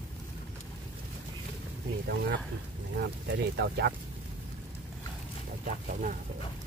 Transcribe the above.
นี่เตางับ งับ แต่นี่เตาจักร เตาจักร เตาหน้า